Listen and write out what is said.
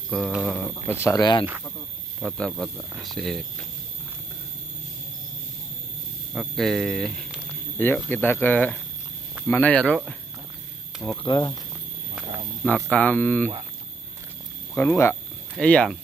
Ke pesarean. Foto-foto, sip. Oke, yuk kita ke mana ya, Ro? Oh, ke makam bukan Wak, Eyang.